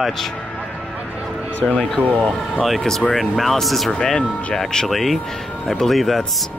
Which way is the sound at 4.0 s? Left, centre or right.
Centre.